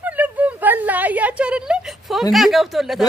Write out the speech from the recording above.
ልቡን በላ። አያችሁ አይደለ? ፎንቃ ገብቶለታል።